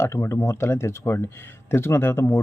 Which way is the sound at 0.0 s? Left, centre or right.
Left.